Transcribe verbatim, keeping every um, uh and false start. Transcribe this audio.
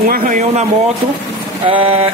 Um arranhão na moto, uh,